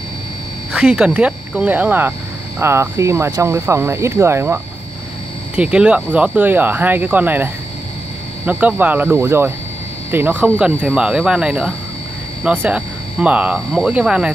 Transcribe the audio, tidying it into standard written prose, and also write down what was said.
Khi cần thiết, có nghĩa là khi mà trong cái phòng này ít người đúng không ạ, thì cái lượng gió tươi ở hai cái con này này nó cấp vào là đủ rồi, thì nó không cần phải mở cái van này nữa, nó sẽ mở mỗi cái van này.